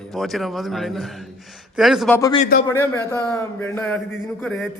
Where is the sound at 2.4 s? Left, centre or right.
Left.